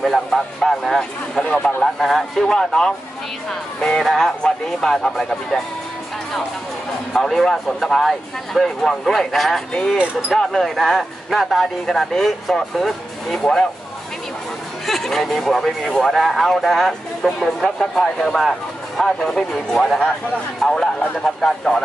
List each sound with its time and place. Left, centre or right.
0.0 s speech: centre
4.0 s speech: centre
7.2 s speech: centre
9.9 s speech: right
10.4 s speech: centre
14.9 s speech: centre